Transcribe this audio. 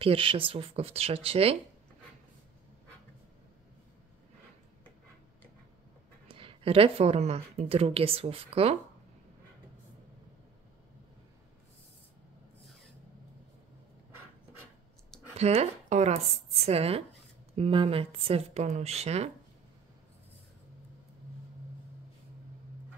Pierwsze słówko w trzeciej. Reforma, drugie słówko. P oraz C, mamy C w bonusie.